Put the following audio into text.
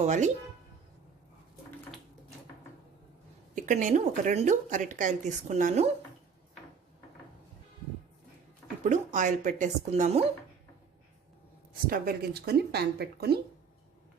ఇక్కడ నేను ఒక 2 అరటికాయలు తీసుకున్నాను. ఇప్పుడు ఆయిల్ పెట్టేసుకుందాము. స్టవ్ వెలిగించుకొని ప్యాన్ పెట్టుకొని.